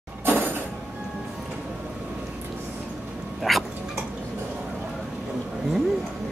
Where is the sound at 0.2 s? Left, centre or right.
Right.